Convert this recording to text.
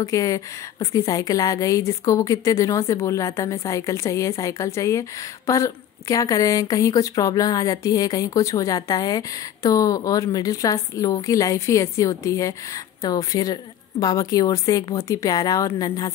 कि उसकी साइकिल आ गई, जिसको वो कितने दिनों से बोल रहा था मैं साइकिल चाहिए, साइकिल चाहिए। पर क्या करें, कहीं कुछ प्रॉब्लम आ जाती है, कहीं कुछ हो जाता है, तो और मिडिल क्लास लोगों की लाइफ ही ऐसी होती है। तो फिर बाबा की ओर से एक बहुत ही प्यारा और नन्हा।